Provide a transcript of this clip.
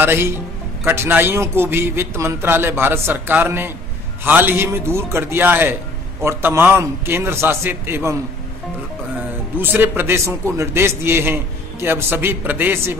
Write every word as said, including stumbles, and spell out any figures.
रही कठिनाइयों को भी वित्त मंत्रालय भारत सरकार ने हाल ही में दूर कर दिया है और तमाम केंद्र शासित एवं दूसरे प्रदेशों को निर्देश दिए हैं कि अब सभी प्रदेश।